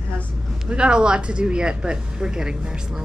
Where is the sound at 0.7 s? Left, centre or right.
Right.